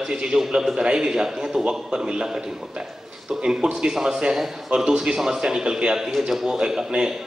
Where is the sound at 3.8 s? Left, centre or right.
Centre.